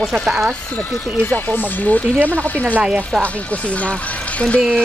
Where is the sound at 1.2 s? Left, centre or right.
Left.